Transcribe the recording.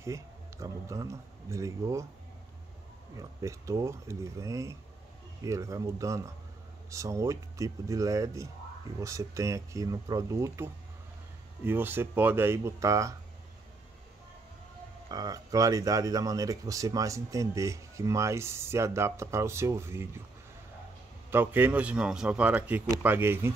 Aqui, tá mudando, desligou, apertou, ele vem e ele vai mudando. São 8 tipos de LED que você tem aqui no produto e você pode aí botar a claridade da maneira que você mais entender, que mais se adapta para o seu vídeo. Tá ok, meus irmãos? Só para aqui que eu paguei